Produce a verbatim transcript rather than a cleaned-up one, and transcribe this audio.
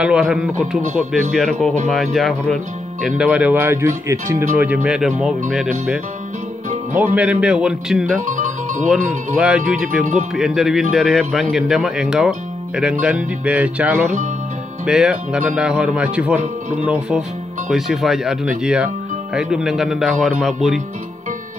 O tan ko tubakoɓe ɓe mbiyata ko ko ma jaafoɗon e ndewade waajuji e tindinoje meɗen mawɓe meɗen ɓe. Mawɓe meɗen ɓe won tinda, won waajuji ɓe goppi e nder windere he banggue ndema e gawa. Eɗen gandi ɓe caloto, ɓeya gandanɗa hoore ma cifoto. Ɗum ɗon foof koye sifaji aduna jeeya. Hay ɗum nde gandanɗa hoore ma ɓoori.